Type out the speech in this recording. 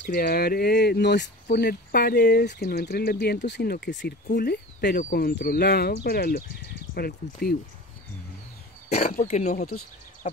Crear, no es poner paredes que no entre el viento, sino que circule, pero controlado para el cultivo. Porque nosotros,